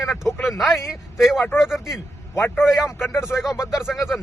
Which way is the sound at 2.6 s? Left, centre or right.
Centre.